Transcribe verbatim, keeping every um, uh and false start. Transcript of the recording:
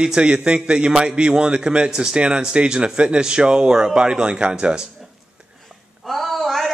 Till you think that you might be willing to commit to stand on stage in a fitness show or a bodybuilding contest? Oh, I